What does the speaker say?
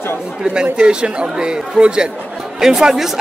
Implementation of the project. In fact, this